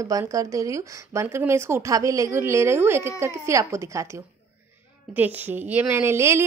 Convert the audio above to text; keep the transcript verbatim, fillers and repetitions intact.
बंद कर दे रही हूँ। बंद करके मैं इसको उठा भी ले, ले रही हूँ एक एक करके, फिर आपको दिखाती हूँ। देखिए ये मैंने ले लिया।